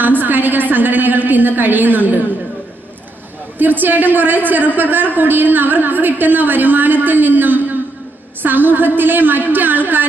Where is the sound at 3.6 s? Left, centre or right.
Right.